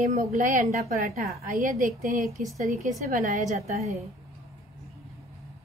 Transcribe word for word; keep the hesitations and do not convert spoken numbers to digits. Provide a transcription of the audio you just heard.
मुगलाई अंडा पराठा। आइए देखते हैं किस तरीके से बनाया जाता है।